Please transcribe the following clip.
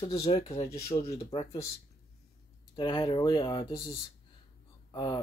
For dessert, because I just showed you the breakfast that I had earlier. This is